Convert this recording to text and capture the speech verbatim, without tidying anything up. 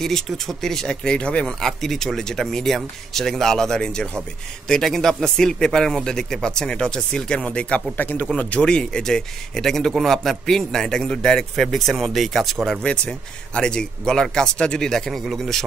তিরিশ টু ছত্রিশ এক রেট হবে এবং আটত্রিশ চল্লিশ যেটা মিডিয়াম সেটা কিন্তু আলাদা রেঞ্জের হবে। তো এটা কিন্তু আপনার সিল্ক পেপারের মধ্যে দেখতে পাচ্ছেন, এটা হচ্ছে সিল্কের মধ্যে। এই কাপড়টা কিন্তু কোনো জরি, এই যে এটা কিন্তু কোনো আপনার প্রিন্ট না, এটা কিন্তু ডাইরেক্ট ফেব্রিক্সের মধ্যেই কাজ করা রয়েছে। আর এই যে গলার কাজটা যদি দেখেন, এগুলো কিন্তু।